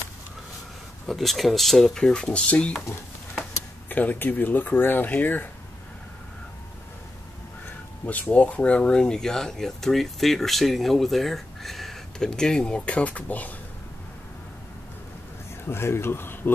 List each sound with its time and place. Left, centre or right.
1.0 s speech: centre
3.9 s speech: left
8.0 s speech: left
15.6 s speech: left